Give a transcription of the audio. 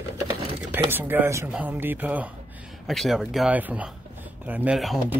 We could pay some guys from Home Depot. I actually have a guy that I met at Home Depot.